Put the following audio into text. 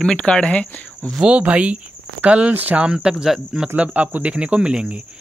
Admit card हैं वो भाई कल शाम तक मतलब आपको देखने को मिलेंगे।